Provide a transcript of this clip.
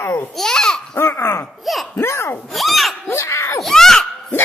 Yeah. Uh-uh. Yeah. No. Yeah. No. Yeah.